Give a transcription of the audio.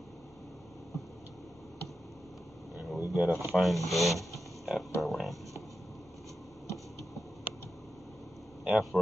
And we gotta find the FRN.